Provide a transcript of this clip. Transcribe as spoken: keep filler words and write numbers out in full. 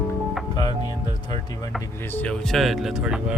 કારની અંદર thirty one degrees જેવું છે, એટલે થોડી વાર.